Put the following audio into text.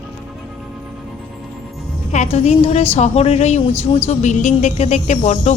এতদিন ধরে শহরের ওই উঁচু উঁচু বিল্ডিং দেখতে দেখতে বড্ড